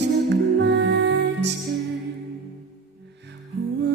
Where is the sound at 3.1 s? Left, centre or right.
Right.